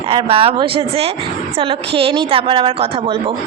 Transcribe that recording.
আর বাবা বসেছে। চলো খেয়ে নিই, তারপর আবার কথা বলবো।